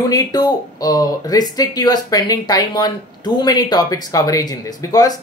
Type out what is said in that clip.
You need to restrict your spending time on too many topics coverage in this, because